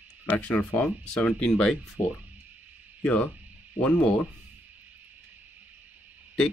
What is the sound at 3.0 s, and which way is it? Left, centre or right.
Speech, left.